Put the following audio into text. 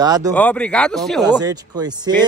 Obrigado, senhor. Foi um prazer te conhecer.